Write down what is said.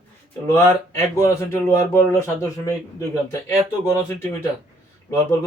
লোহার 1 ঘন সেন্টিমিটার লোহার ভর হলো 7.2 গ্রাম। তাই এত ঘন সেন্টিমিটার লোহার ভর।